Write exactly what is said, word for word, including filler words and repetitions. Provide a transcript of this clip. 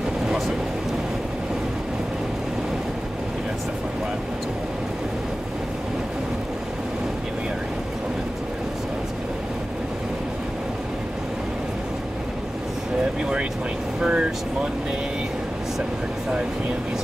Must have. Yeah, it's definitely wet. It's warm. Yeah, we got rain coming too, so that's good. February twenty-first, Monday, seven thirty-five P M.